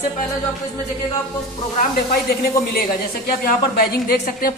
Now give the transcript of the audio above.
सबसे पहले जो आपको इसमें देखेगा आपको प्रोग्राम डेफाई देखने को मिलेगा। जैसे कि आप यहाँ पर बैजिंग देख सकते हैं।